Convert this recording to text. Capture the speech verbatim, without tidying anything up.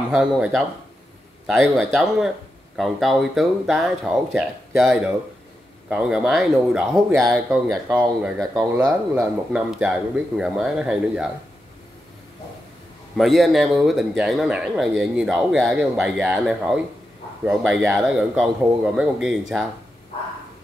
Hơn con gà trống. Tại con gà trống á, còn coi tướng tá sổ sẹt chơi được, còn gà mái nuôi đổ ra con gà con rồi gà con lớn lên một năm trời mới biết con gà mái nó hay nó dở. Mà với anh em ơi, cái tình trạng nó nản là vậy, như đổ ra cái con bầy gà anh em hỏi rồi bầy gà đó rồi con thua rồi mấy con kia thì sao?